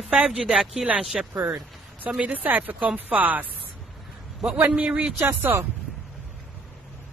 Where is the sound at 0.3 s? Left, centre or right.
Centre.